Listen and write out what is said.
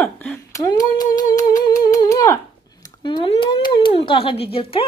Kakagigil ka.